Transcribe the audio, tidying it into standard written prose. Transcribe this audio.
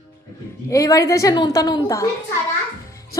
এই বাড়িতে এসে নোনতা নোনতা। ছাড়া।